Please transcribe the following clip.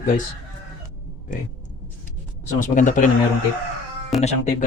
Guys. Okay. So mas maganda pa rin na merong tape. Meron na siyang tape.